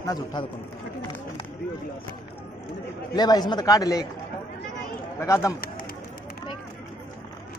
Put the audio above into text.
ना झूठा तो कौन। ले भाई, इसमें तो काट ले एक लगा दम।